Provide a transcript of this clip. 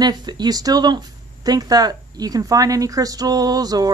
If you still don't think that you can find any crystals or